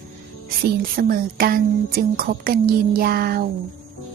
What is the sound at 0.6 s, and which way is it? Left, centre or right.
Speech, right.